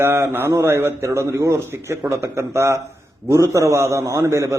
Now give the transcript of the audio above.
452 ಅಂದ್ರೆ 7 ವರ್ಷ ಶಿಕ್ಷೆ ಕೊಡತಕ್ಕಂಥ ಗುರುತರವಾದ ನಾನ್ ಬೇಲೆಬಲ್.